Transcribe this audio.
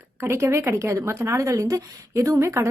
கிடைக்கவே கிடைக்காது. மற்ற நாடுகள்லேருந்து எதுவுமே கடல்.